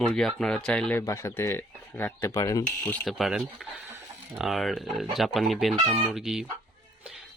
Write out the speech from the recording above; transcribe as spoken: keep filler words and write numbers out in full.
মুরগি আপনারা চাইলে বাসাতে রাখতে পারেন, পুষতে পারেন। আর জাপানি বেন্তাম মুরগি।